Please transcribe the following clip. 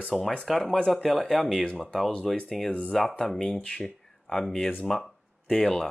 Versão mais cara, mas a tela é a mesma, tá? Os dois têm exatamente a mesma tela.